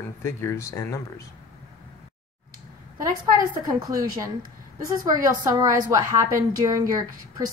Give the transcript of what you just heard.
Figures and numbers. The next part is the conclusion. This is where you'll summarize what happened during your